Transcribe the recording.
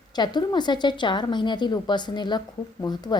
चातुर्मासाच्या 4 महिन्यातील उपासनेला खूप महत्त्व.